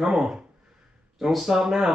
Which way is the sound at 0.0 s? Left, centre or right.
Centre.